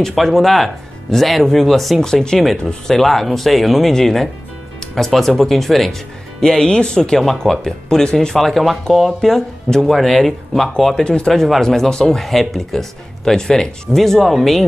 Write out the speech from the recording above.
Pode mudar 0,5 centímetros, sei lá, não sei, eu não medi, né? Mas pode ser um pouquinho diferente. E é isso que é uma cópia. Por isso que a gente fala que é uma cópia de um Guarneri, uma cópia de um Stradivarius, mas não são réplicas. Então é diferente. Visualmente,